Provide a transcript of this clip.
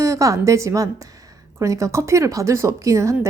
안 되지만, 그러니까 커피를 받을 수 없기는 한데.